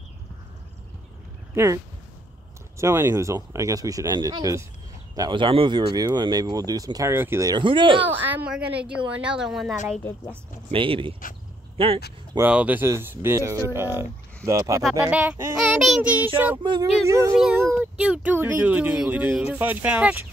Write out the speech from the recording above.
All right. So, any hoozle, I guess we should end it because that was our movie review, and maybe we'll do some karaoke later. Who knows? No, we're going to do another one that I did yesterday. Maybe. All right. Well, this has been the Papa Bear and Beansie Show movie review. Do, do, do, do, do, do. Fudge Pouch.